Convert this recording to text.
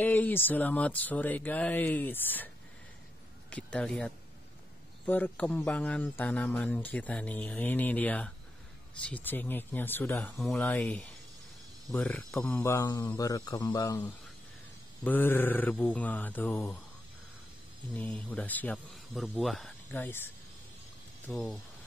Hey, selamat sore guys. Kita lihat perkembangan tanaman kita nih. Ini dia, si cengeknya sudah mulai berkembang, berbunga tuh. Ini udah siap berbuah guys. Tuh.